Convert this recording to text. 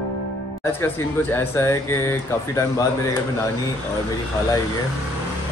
आज का सीन कुछ ऐसा है कि काफ़ी टाइम बाद मेरे घर में नानी और मेरी खाला आई है।